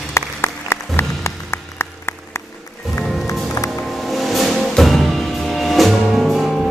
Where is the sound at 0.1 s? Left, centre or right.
Left.